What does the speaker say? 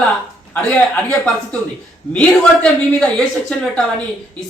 అడిగే పరిస్థితి ఉంది. మీరు కొడితే మీ మీద ఏ సెక్షన్ పెట్టాలని ఈ